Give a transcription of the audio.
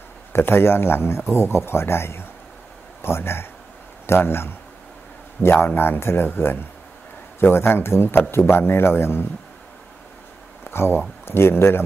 แต่ถ้าย้อนหลังเนี่ยโอ้ก็พอได้อยู่ พอได้ ย้อนหลัง ยาวนานซะเหลือเกิน จนกระทั่งถึงปัจจุบันนี้เรายัง เขาบอกยืนด้วยลำ